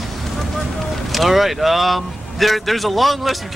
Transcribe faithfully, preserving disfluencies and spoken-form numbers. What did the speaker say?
All right. Um, there, there's a long list of